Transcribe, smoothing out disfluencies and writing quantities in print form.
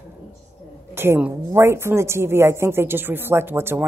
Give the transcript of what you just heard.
Came right from the TV. I think they just reflect what's around.